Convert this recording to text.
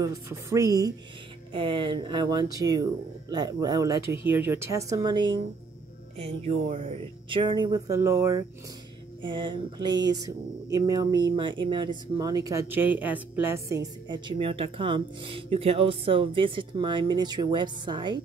For free, and I would like to hear your testimony and your journey with the Lord. And please email me. My email is monicajsblessings@gmail.com. You can also visit my ministry website.